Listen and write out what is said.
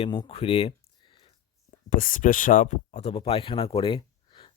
মুখ ফিরে পেশাব অথবা পায়খানা করে।